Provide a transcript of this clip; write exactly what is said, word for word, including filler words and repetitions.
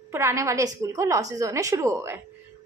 पुराने वाले स्कूल को लॉसेज होने शुरू हो गए।